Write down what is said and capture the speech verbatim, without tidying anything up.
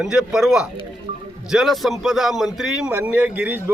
म्हणजे परवा जलसंपदा मंत्री मान्य गिरीश.